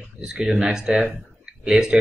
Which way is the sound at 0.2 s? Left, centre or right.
Centre.